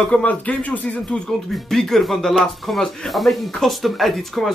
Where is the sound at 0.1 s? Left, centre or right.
Left.